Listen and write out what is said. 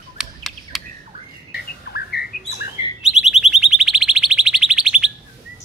(no speech)